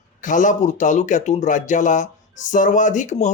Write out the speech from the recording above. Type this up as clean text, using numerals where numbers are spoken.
खालापूर तालुक्यातून राज्याला सर्वाधिक.